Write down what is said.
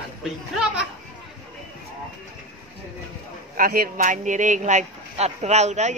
ពីរគ្រាប់ អត់ហ៊ានបាញ់នេះទេ ខ្លាចអត់ត្រូវទៅ។